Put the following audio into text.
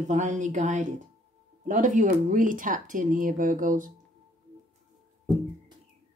Divinely guided. A lot of you are really tapped in here, Virgos.